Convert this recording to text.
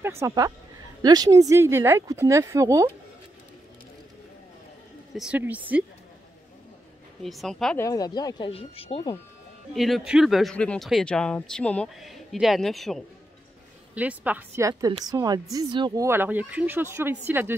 Super sympa. Le chemisier, il est là, il coûte 9 €. C'est celui-ci. Il est sympa, d'ailleurs, il va bien avec la jupe, je trouve. Et le pull, bah, je vous l'ai montré il y a déjà un petit moment, il est à 9 €. Les Spartiates, elles sont à 10 €. Alors, il n'y a qu'une chaussure ici, la